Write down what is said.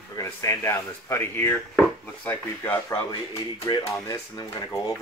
We're going to sand down this putty here. Looks like we've got probably 80 grit on this, and then we're going to go over.